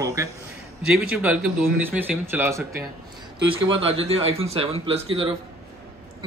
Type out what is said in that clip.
है। जेबी चिप डाल के 2 मिनट में सिम चला सकते हैं। तो इसके बाद आ जाते हैं iPhone 7 Plus की तरफ।